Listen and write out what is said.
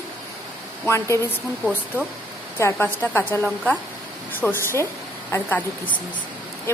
1 table spoon পোস্ত, 4-5টা কাঁচা লঙ্কা, সর্ষে আর কাজু কিশমিশ।